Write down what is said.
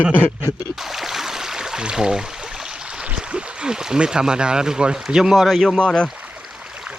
โอ้โห ไม่ธรรมดาแล้วทุกคน ยกหม้อเด้อ ยกหม้อเด้อ